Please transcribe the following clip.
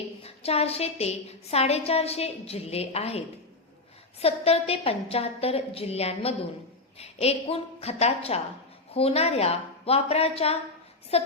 400 ते 450 जिल्हे आहेत. 70 ते 75 जिल्ह्यांमधून एकूण खताच्या होणाऱ्या वापराच्या.